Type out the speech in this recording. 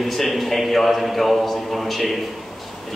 Have you set any KPIs, any goals that you want to achieve?